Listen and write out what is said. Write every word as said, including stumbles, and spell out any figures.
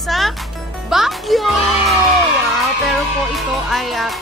Sa Baguio! Wow! Pero po ito ay uh,